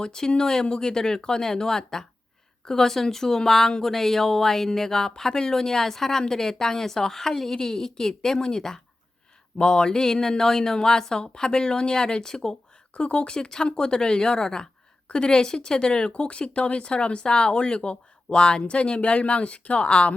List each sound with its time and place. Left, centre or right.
0.0 s speech: centre
12.9 s speech: left